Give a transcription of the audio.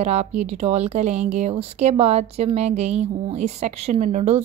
आप ये डिटॉल का लेंगे। उसके बाद जब मैं गई हूँ इस सेक्शन में नूडल्स।